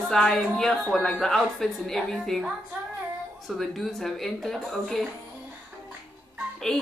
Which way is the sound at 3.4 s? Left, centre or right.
Centre.